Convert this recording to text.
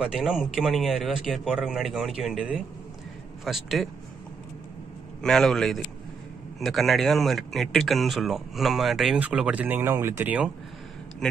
பார்த்தீங்கன்னா முக்கியமாக நீங்கள் ரிவர்ஸ் கியர் போடுறதுக்கு முன்னாடி கவனிக்க வேண்டியது ஃபஸ்ட்டு மேலே உள்ள இது, இந்த கண்ணாடி தான் நம்ம நெற்றிக்கண்ணுன்னு சொல்லுவோம். நம்ம டிரைவிங் ஸ்கூலில் படிச்சிருந்தீங்கன்னா உங்களுக்கு தெரியும்.